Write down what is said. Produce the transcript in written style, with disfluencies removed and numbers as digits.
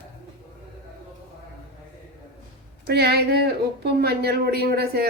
അപ്പോൾ ഞാനിത് ഉപ്പും മഞ്ഞൾപ്പൊടിയും കൂടെ.